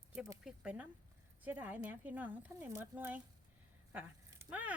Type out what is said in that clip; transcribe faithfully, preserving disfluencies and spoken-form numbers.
เก็บบักพริกไปน้ำเสียดายแหมพี่น้องท่านได้หมดหน่วย ค่ะ มา